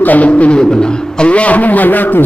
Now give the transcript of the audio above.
Qalb ᱠᱚ ᱧᱩ ᱠᱟᱱᱟ᱾ اللهم لا۔